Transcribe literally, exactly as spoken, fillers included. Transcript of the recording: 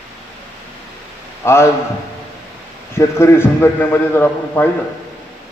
आज शेतकरी संघटनेमध्ये जर आपण पाहिलं.